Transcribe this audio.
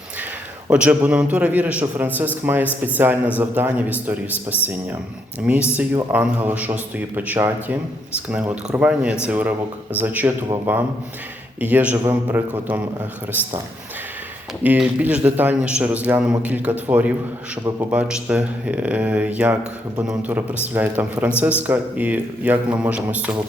Отже, Бонавентура вірить, що Франциск має спеціальне завдання в історії спасіння. Місію ангела шостої печаті з книги Откровення, я цей уривок зачитував вам, і є живим прикладом Христа. І більш детальніше розглянемо кілька творів, щоб побачити, як Бонавентура представляє там Франциска і як ми можемо з цього